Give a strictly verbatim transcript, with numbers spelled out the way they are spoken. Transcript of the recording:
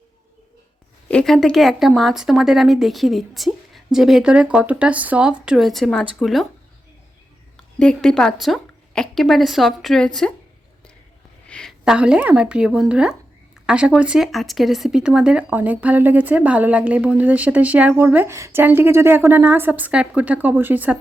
এখান থেকে একটা মাছ তোমাদের আমি দেখিয়ে দিচ্ছি যে ভেতরে কতটা সফট রয়েছে মাছগুলো, দেখতেই পাচ্ছ একেবারে সফট রয়েছে। তাহলে আমার প্রিয় বন্ধুরা, আশা করছি আজকের রেসিপি তোমাদের অনেক ভালো লেগেছে। ভালো লাগলে বন্ধুদের সাথে শেয়ার করবে। চ্যানেলটিকে যদি এখনও না সাবস্ক্রাইব করে থাকো, অবশ্যই।